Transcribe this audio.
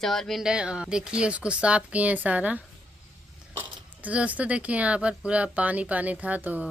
चावल बीन रहे हैं, देखिए उसको साफ किए हैं सारा। तो दोस्तों देखिए यहाँ पर पूरा पानी पानी था, तो।